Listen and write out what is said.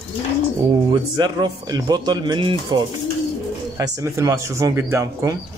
وتزرف البطل من فوق. هسه مثل ما تشوفون قدامكم.